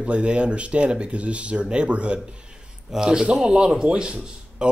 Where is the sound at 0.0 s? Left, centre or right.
Right.